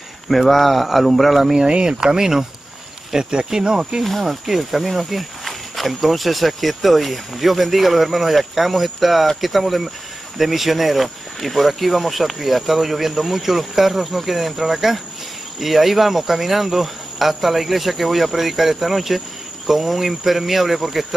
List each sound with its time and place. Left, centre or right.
0.3 s speech: centre
1.4 s speech: centre
1.7 s speech: right
4.0 s speech: centre
4.3 s speech: centre
4.8 s speech: centre